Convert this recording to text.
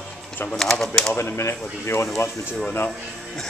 which I'm going to have a bit of in a minute, whether the owner wants me to or not.